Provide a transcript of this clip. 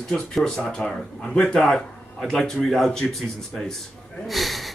Just pure satire. And with that, I'd like to read out Gypsies in Space.